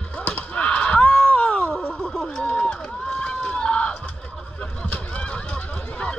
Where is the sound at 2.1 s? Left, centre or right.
Centre.